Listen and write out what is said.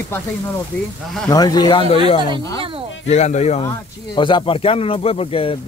Pasé y no lo vi. No, llegando íbamos. Llegando íbamos. O sea, parquearnos no puede porque